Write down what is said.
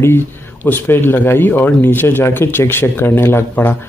उस पर लगाई और नीचे जाके चेक शेक करने लग पड़ा।